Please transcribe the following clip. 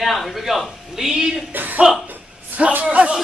Now, here we go. Lead, hook. Cover, hook.